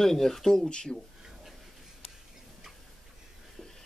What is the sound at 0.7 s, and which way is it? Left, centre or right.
Speech, left.